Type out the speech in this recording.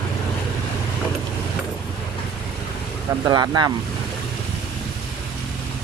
ตามตลาดน้ำ